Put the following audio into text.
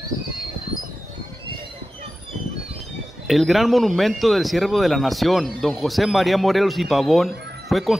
El gran monumento del siervo de la nación, don José María Morelos y Pavón, fue